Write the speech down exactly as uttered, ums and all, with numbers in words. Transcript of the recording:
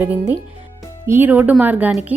జరిగింది. ఈ రోడ్డు మార్గానికి.